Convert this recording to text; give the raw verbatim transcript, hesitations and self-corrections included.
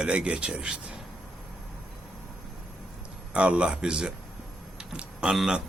Geçer işte. Allah bizi anlat.